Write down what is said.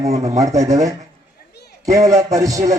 ಮಾಡ್ತಾ ಇದ್ದೇವೆ. ಕೇವಲ ಪರಿಶೀಲನೆ.